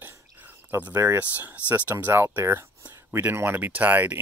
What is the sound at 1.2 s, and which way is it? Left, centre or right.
Speech, right.